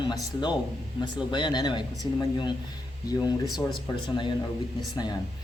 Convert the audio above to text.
Maslog. Maslog ba yan? Anyway, kung sino man yung resource person na yun or witness na yun.